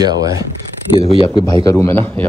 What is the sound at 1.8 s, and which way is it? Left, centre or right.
Speech, centre.